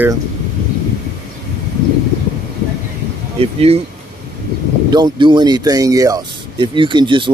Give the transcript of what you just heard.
If you don't do anything else, if you can just